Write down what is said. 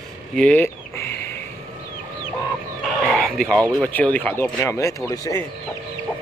ये दिखाओ भाई बच्चे को, दिखा दो अपने हमें थोड़े से।